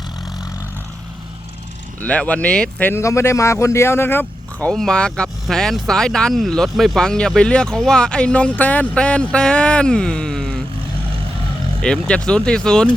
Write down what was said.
และวันนี้เทนก็ไม่ได้มาคนเดียวนะครับ เขามากับแทนสายดันรถไม่พังอย่าไปเรียกเขาว่าไอ้น้องแทนแทนแทน M7040